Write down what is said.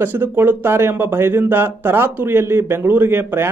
ಕಸಿದುಕೊಳ್ಳುತ್ತಾರೆ ಎಂಬ ಭಯದಿಂದ ತರಾತುರಿಯಲ್ಲಿ ಬೆಂಗಳೂರಿಗೆ ಪ್ರಯಾಣ.